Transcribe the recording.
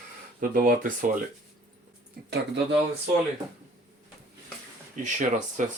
Додавати солі. Так, додали солі. І ще раз це.